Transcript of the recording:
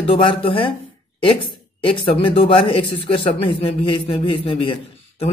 दो बार तो है x, x सब में दो बार है, एक्स स्क्वायर सब में, इसमें भी है, इसमें भी है, इसमें भी है। तो हम